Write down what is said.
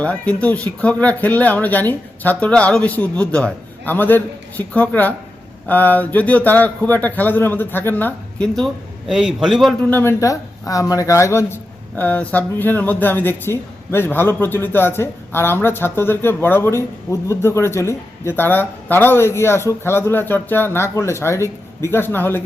কিন্তু শিক্ষকরা খেললে আমরা জানি ছাত্ররা আরও বেশি উদ্বুদ্ধ হয়। আমাদের শিক্ষকরা যদিও তারা খুব একটা খেলাধুলার মধ্যে থাকেন না, কিন্তু এই ভলিবল টুর্নামেন্টটা মানে রায়গঞ্জ সাব ডিভিশনের মধ্যে আমি দেখছি বেশ ভালো প্রচলিত আছে। আর আমরা ছাত্রদেরকে বরাবরই উদ্বুদ্ধ করে চলি যে তারাও এগিয়ে আসুক। খেলাধুলা চর্চা না করলে, শারীরিক বিকাশ না হলে।